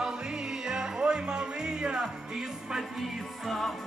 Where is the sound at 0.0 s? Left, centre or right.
Centre.